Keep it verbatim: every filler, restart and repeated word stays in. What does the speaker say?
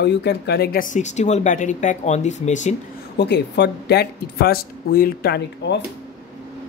You can connect the sixty volt battery pack on this machine. Okay, for that first we will turn it off.